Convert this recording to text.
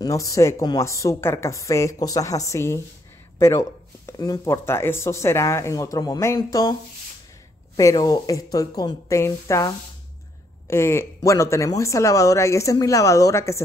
No sé, como azúcar, café, cosas así. Pero no importa, eso será en otro momento. Pero estoy contenta. Bueno, tenemos esa lavadora y esa es mi lavadora que se